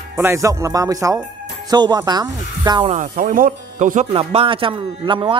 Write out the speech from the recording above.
Con này rộng là 36, sâu 38, cao là 61, công suất là 350W.